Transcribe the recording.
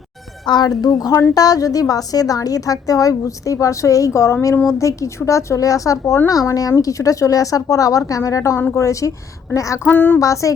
আর 2 ঘন্টা যদি বাসে দাঁড়িয়ে থাকতে হয়, বুঝতেই পারছো এই গরমের মধ্যে। কিছুটা চলে আসার পর না, মানে আমি কিছুটা চলে আসার পর আবার ক্যামেরাটা অন করেছি। মানে এখন বাসে।